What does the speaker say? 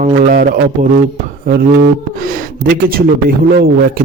বাংলার অপরূপ রূপ দেখেছিল বেহুলা ও এক।